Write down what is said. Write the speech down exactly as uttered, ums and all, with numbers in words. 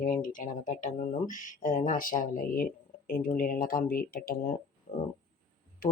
വേണ്ടിയിട്ടാണ്. അപ്പോൾ പെട്ടെന്നൊന്നും നാശാവില്ല, ഈ ഇതിന്റെ ഉള്ളിലുള്ള കമ്പി പെട്ടെന്ന്.